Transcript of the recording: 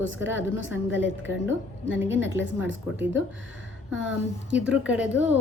ಅದನ್ನು ಸಂಘದಲ್ಲಿ ಎತ್ಕೊಂಡು ನನಗೆ ನೆಕ್ಲೆಸ್ ಮಾಡಿಸ್ಕೊಟ್ಟಿದ್ದು. ಇದ್ರ ಕಡೆದು.